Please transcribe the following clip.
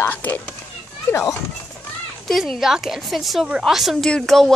Docket. You know, Disney Docket and Finsilver, awesome dude, go